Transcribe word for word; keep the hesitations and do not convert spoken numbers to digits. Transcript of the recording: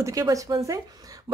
खुद के बचपन से।